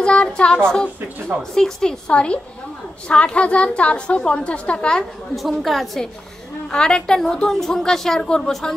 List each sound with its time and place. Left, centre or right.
0.0 s a child's voice: centre
5.3 s a woman's voice: centre
6.7 s a woman's voice: centre